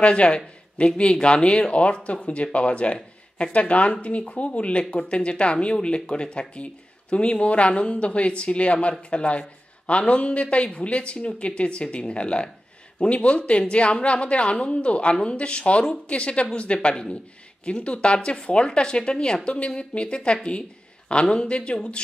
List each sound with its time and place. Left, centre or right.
0.0 s a man's voice: left